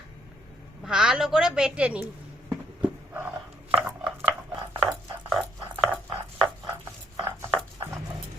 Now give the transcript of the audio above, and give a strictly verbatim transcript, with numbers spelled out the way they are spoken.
ভালো করে বেটে নিই।